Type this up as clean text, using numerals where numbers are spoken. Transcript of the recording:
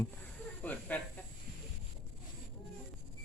เปิดแฟลช